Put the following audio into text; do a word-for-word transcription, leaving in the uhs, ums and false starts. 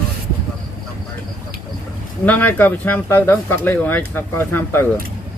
ហ្នឹងហើយក៏ពីឆ្នាំទៅដឹងកត់លេខបងឯងក៏ឆ្នាំទៅ។